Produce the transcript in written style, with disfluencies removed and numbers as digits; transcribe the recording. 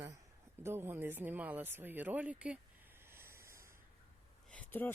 Довго не знімала свої ролики. Трошки.